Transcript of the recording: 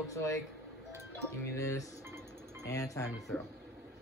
Looks like. Give me this. And time to throw.